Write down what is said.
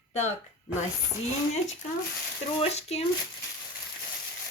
Так, насіннячка трошки.